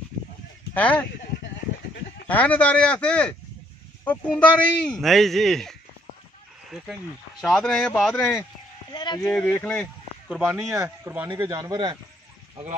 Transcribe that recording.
हैं नज़ारे ऐसे? ओ कूंदा नहीं। नहीं जी। देखें जी, शाद रहे, आबाद रहे। ये देख लें, कुर्बानी है, कुर्बानी के जानवर हैं। अगर।